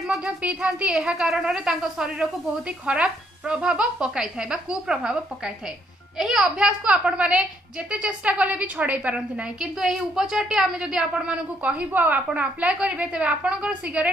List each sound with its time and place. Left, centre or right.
0.1 s a woman's voice: centre